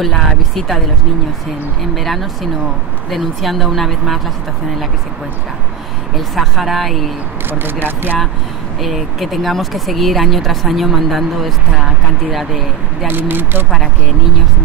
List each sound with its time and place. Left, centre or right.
0.6 s speech: centre
2.0 s speech: centre
6.1 s speech: centre
7.4 s speech: right
8.8 s speech: centre
13.1 s speech: right